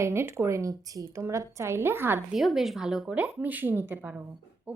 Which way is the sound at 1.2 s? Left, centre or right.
Right.